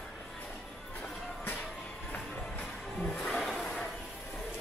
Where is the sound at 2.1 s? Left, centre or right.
Centre.